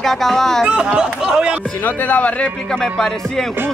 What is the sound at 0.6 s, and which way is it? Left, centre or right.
Speech, centre.